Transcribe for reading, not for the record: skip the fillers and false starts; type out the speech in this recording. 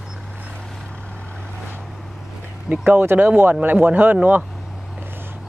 Đi câu cho đỡ buồn mà lại buồn hơn đúng không?